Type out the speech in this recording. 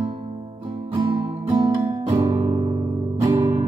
(no speech)